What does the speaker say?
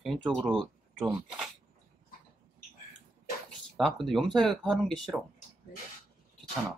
개인적으로 좀, 나 근데 염색하는 게 싫어. 왜? 귀찮아.